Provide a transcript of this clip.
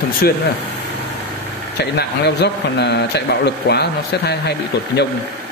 Thường xuyên nữa. Chạy nặng leo dốc hoặc là chạy bạo lực quá nó sẽ hay bị tuột nhông.